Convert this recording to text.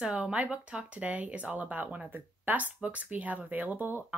So my book talk today is all about one of the best books we have available.